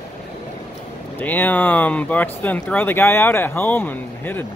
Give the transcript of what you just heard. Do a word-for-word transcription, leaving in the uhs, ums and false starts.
Damn, Buxton, throw the guy out at home and hit a